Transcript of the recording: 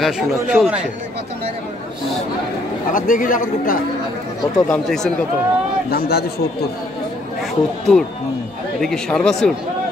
দেখাশোনা চলছে। আবার দেখি যাবত গোটা। কত দাম চাইছেন? কত দাম? আছে 70। 70? এটা কি ষাঁড় বাছুর?